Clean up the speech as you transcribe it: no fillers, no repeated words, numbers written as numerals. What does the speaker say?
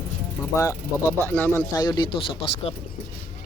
Bababa naman tayo dito sa Pascraft.